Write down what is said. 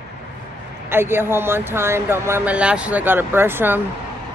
I get home on time. Don't mind my lashes. I gotta brush them.